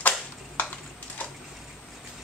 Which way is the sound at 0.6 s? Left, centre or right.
Left.